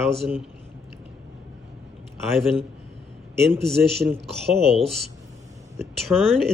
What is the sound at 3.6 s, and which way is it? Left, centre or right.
Speech, centre.